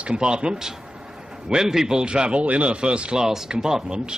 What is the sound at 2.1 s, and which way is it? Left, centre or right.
Speech, right.